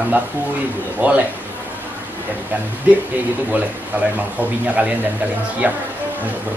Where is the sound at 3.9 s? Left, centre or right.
Right.